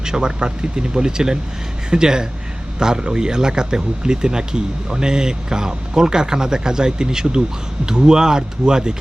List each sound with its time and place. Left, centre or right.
0.0 s speech: centre